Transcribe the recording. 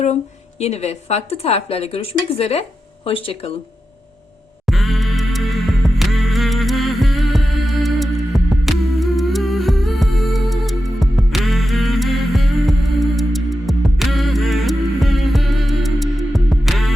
Yeni ve farklı tariflerle görüşmek üzere. Hoşçakalın.